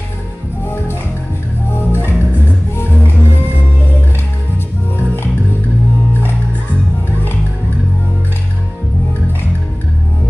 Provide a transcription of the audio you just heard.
(no speech)